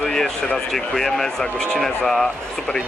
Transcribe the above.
Jeszcze raz dziękujemy za gościnę, za super.